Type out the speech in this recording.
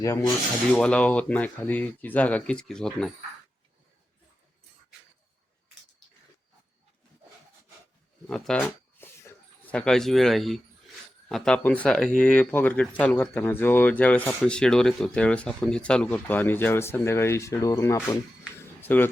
ज्यामुळं खाली ओलावा होत नाही, खालीची जागा किचकिच होत नाही. आता सकाळची वेळ आहे ही. आता आपण हे फॉगर किट चालू करताना ज्यावेळेस आपण शेडवर येतो त्यावेळेस आपण हे चालू करतो आणि ज्यावेळेस संध्याकाळी शेडवरून आपण सगळं.